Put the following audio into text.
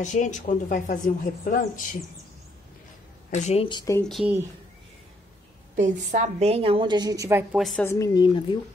A gente, quando vai fazer um replante, a gente tem que pensar bem aonde a gente vai pôr essas meninas, viu?